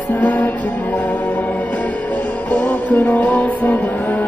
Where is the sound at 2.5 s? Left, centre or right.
Left.